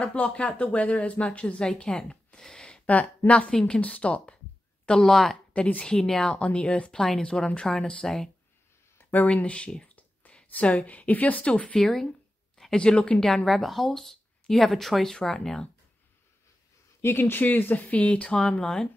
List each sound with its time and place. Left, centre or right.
0.0 s a woman's voice: left
4.8 s speech: centre
5.5 s a woman's voice: left
5.9 s speech: centre
6.9 s speech: centre
7.2 s speech: left
9.1 s speech: left
11.8 s speech: centre
12.7 s speech: centre
13.2 s speech: centre
17.0 s speech: left
18.0 s speech: left